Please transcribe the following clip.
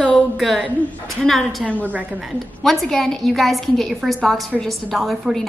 So good. 10 out of 10 would recommend. Once again, you guys can get your first box for just $1.49.